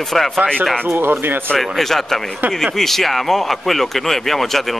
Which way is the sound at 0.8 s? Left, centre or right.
Right.